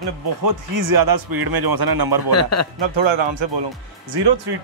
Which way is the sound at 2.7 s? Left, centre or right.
Right.